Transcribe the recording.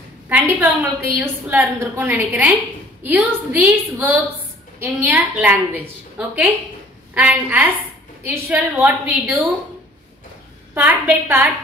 கண்டிப்பா உங்களுக்கு யூஸ்ஃபுல்லா இருந்திருக்கும்னு நினைக்கிறேன். Use these verbs in your language, okay? And as usual, what we do, part by part.